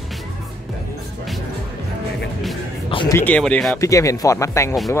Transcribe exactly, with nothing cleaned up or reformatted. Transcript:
พี่เกมสวัสดีครับ พี่เกมเห็นฟอร์ดมัดแตงผมหรือเปล่า?